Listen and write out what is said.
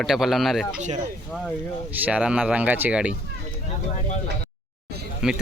कुठे पलवणार आहेत? शहरांना रंगाची गाडी.